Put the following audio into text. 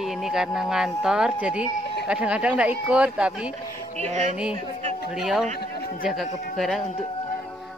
Ini karena ngantor, jadi kadang-kadang enggak ikut, tapi ya ini beliau menjaga kebugaran untuk.